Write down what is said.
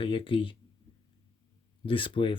Який дисплей.